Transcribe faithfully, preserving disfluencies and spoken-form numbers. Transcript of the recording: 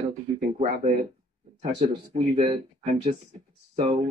I don't think you can grab it, touch it, or squeeze it. I'm just so